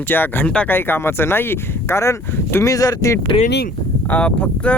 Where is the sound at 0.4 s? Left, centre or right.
Left.